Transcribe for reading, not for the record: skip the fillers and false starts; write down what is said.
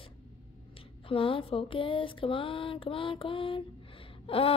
Come on, focus. Come on, come on, come on.